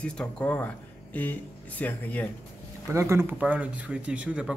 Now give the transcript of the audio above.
Existe encore et c'est réel. Pendant que nous préparons le dispositif, si vous n'avez pas